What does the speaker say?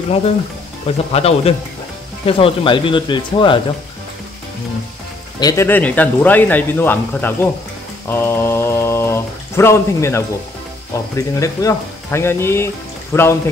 하든 어디서 받아오든 해서 좀 알비노들 채워야죠. 애들은 일단 노라인 알비노 암컷하고 브라운 팩맨하고 breeding을 했고요. 당연히 브라운.